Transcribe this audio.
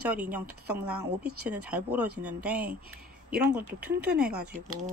인형 특성상 오비츠는 잘 부러지는데 이런 건 또 튼튼해가지고.